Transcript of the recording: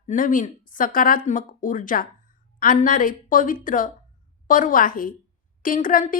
नवीन सकारात्मक ऊर्जा आणणारे पवित्र पर्व आहे. किंक्रांती.